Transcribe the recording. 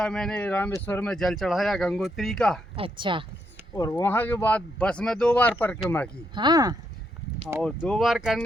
मैंने रामेश्वर में जल चढ़ाया गंगोत्री का। अच्छा। और वहाँ के बाद बस में 2 बार परिक्रमा की। हाँ। और 2 बार करने।